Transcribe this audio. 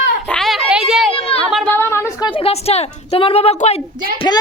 হ্যাঁ, এই যে আমার বাবা মানুষ করেছে গাছটা, তোমার বাবা কই ফেলে।